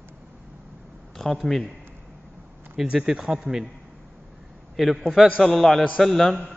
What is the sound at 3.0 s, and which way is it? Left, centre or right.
Speech, centre.